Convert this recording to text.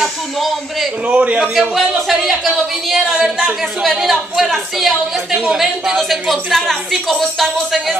Su nombre. Pero Gloria a Dios. Qué bueno sería que nos viniera, ¿verdad? Que su venida fuera así en este momento y nos encontrara así como estamos en este.